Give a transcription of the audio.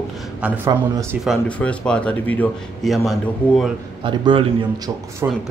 And from what you see from the first part of the video, yeah man, the whole of the Burlingame truck front